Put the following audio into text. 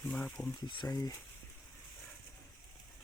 ว่าผมสิใส่